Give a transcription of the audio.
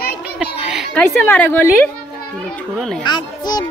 कैसे मारे गोली? तू लोग छोड़ो ना यार।